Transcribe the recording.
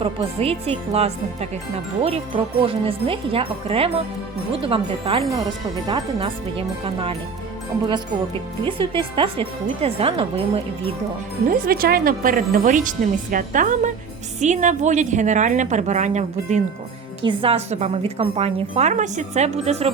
Пропозицій, класних таких наборів. Про кожен із них я окремо буду вам детально розповідати на своєму каналі. Обов'язково підписуйтесь та слідкуйте за новими відео. Ну і, звичайно, перед новорічними святами всі наводять генеральне прибирання в будинку. Із засобами від компанії Farmasi це буде зроблено.